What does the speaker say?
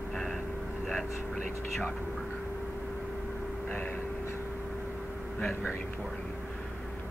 And that relates to chakra work. And that's very important.